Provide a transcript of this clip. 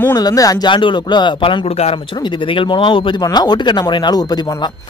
3லேருந்து 5 ஆண்டுகளுக்குள்ள பலன் கொடுக்க ஆரம்பிச்சிடும். இது விதைகள் மூலமாக உற்பத்தி பண்ணலாம், ஒட்டுக்கட்டின முறையினாலும் உற்பத்தி பண்ணலாம்.